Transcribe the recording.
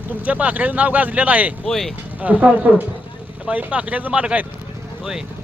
तुमच्या पाखऱ्याचं नाव गाजलेलं आहे. होय. बाई, पाखऱ्याचं मालक आहेत. होय.